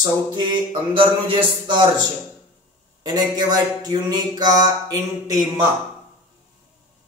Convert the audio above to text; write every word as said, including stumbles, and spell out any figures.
સૌથી અંદરનું જે સ્તર છે એને કહેવાય ટ્યુનિકા ઇન્ટિમા.